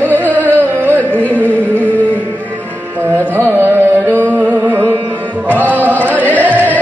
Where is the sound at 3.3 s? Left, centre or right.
Right.